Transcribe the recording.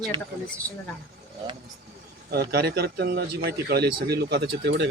मी आता पोलीस स्टेशनला जाणार. कार्यकर्त्यांना जी माहिती कळाली, सगळी लोक आता चित्रेवाडे.